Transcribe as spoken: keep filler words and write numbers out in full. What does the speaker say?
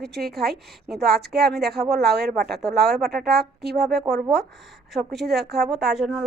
কিছুই খাই, কিন্তু আজকে আমি দেখাবো লাউয়ের বাটা। তো লাউয়ের বাটাটা কিভাবে করব সব কিছু দেখাবো। তার জন্য।